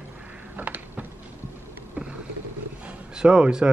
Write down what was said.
So, is